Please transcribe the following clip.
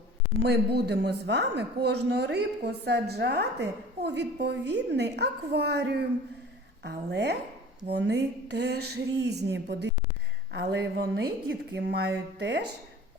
Ми будемо з вами кожну рибку саджати у відповідний акваріум. Але вони теж різні. Але вони, дітки, мають теж